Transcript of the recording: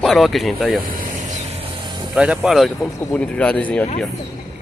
Paróquia, gente, aí, ó. Por trás da paróquia, como ficou bonito o jardinzinho aqui, ó.